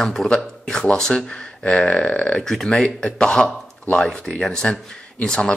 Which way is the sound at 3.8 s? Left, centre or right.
Left.